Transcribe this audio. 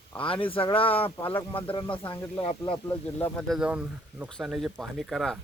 आणि सगळ्या पालकमंत्र्यांना सांगितलं, आपलं आपल्या जिल्ह्यामध्ये जाऊन नुकसानीची पाहणी करा.